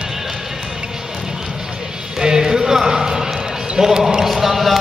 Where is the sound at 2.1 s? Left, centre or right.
Centre.